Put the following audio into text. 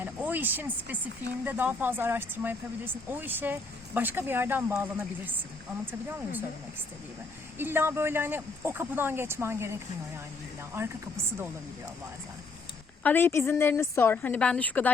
Yani o işin spesifiğinde daha fazla araştırma yapabilirsin. O işe başka bir yerden bağlanabilirsin. Anlatabiliyor muyum söylemek istediğimi? İlla böyle hani o kapıdan geçmen gerekmiyor yani illa. Arka kapısı da olabiliyor bazen. Arayıp izinlerini sor. Hani ben de şu kadar.